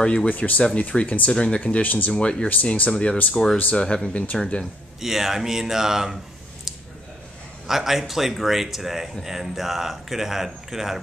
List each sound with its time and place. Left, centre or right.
0.0 s speech: left
0.3 s speech: left
1.3 s speech: left
1.8 s speech: left
2.0 s speech: left
3.4 s speech: centre
5.0 s speech: centre
7.6 s speech: centre